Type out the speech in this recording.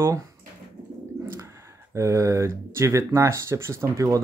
19 przystąpiło